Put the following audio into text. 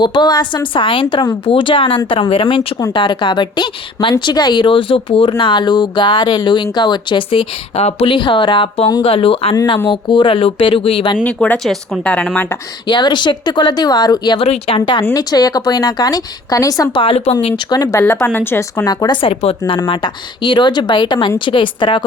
ఉపవాసం సాయంత్రం పూజ అనంతరం విరమించుకుంటారు కాబట్టి మంచిగా ఈరోజు పూర్ణాలు, గారెలు, ఇంకా వచ్చేసి పులిహోర, పొంగలు, అన్నము, కూరలు, పెరుగు ఇవన్నీ కూడా చేసుకుంటారనమాట. ఎవరి శక్తి కొలది వారు, ఎవరు అంటే అన్నీ చేయకపోయినా కానీ కనీసం పాలు పొంగించుకొని బెల్లపన్నం చేసుకున్నా కూడా సరిపోతుందనమాట. ఈరోజు బయట మంచిగా ఇస్తరాకు.